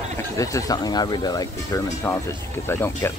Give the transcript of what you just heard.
Actually, this is something I really like, the German sausage, because I don't get